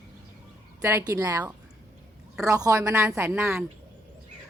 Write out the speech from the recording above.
จะได้กินแล้ว รอคอยมานานแสนนาน